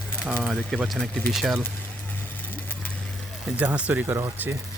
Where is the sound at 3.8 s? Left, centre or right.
Centre.